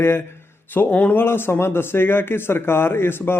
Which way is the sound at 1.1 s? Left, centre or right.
Left.